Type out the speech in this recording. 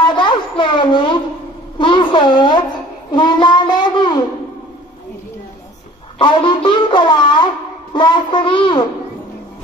Mother's name is Mrs. Reena Devi. I read in class nursery.